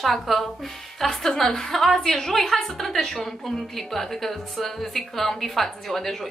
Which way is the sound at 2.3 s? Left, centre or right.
Centre.